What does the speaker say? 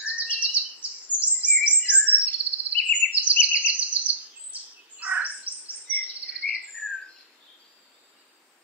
(no speech)